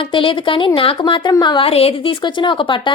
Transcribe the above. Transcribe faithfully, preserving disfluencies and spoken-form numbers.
నాకు తెలియదు, కానీ నాకు మాత్రం మా వారు ఏది తీసుకొచ్చినా ఒక పట్టా.